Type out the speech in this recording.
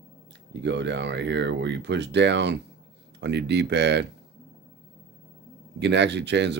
You go down right here where you push down on your D-pad. You can actually change the